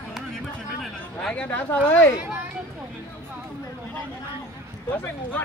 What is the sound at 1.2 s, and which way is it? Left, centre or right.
Speech, centre.